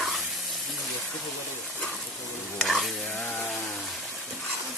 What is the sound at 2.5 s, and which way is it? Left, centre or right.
Stir, centre.